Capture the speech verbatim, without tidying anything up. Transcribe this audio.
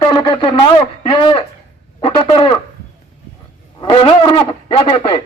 तालुक्याचं नाव हे कुठं तर वेगळं रूप यात येत आहे.